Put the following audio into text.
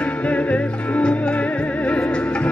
Después.